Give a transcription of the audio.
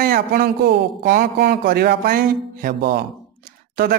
ଆପଣଙ୍କୁ କ'ଣ କ'ଣ କରିବା ପାଇଁ ହେବ। ତ।